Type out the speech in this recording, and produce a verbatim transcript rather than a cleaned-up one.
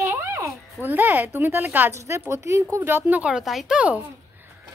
ফুল দেয়? তুমি তাহলে গাছদের প্রতিদিন খুব যত্ন করো, তাই তো?